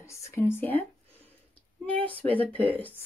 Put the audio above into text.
Can you see it? Nurse with a purse.